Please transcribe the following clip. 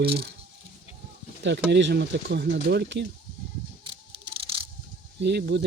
Так, наріжемо тако на дольки і будемо.